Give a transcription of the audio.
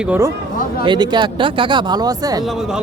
গরু। এইদিকে একটা। কাকা ভালো আছে?